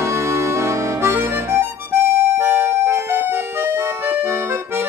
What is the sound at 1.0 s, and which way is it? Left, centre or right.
Music, right.